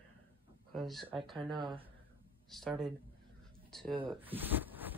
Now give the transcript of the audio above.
Because I kind of started to.